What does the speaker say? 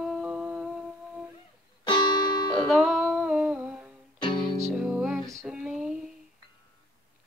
Lord, sure works for me.